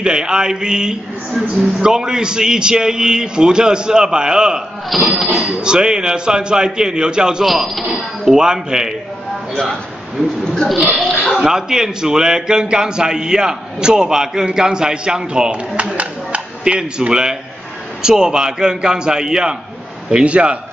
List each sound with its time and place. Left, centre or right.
0.0 s a man's voice: centre
7.4 s speech: centre
8.3 s a man's voice: centre
10.5 s speech: centre
11.0 s oink: centre
11.4 s a man's voice: centre